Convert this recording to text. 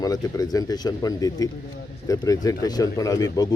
मला ते प्रेझेंटेशन पण देतील, ते प्रेझेंटेशन पण आम्ही बघू.